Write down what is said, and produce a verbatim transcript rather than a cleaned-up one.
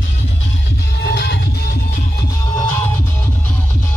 (no speech)